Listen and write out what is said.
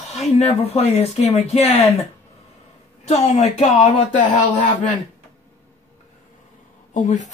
I never play this game again! Oh my god, what the hell happened? Oh my.